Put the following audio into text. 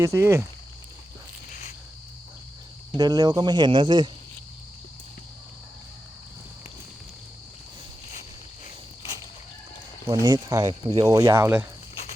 สิ เดินเร็วก็ไม่เห็นนะสิ วันนี้ถ่ายวิดีโอยาวเลย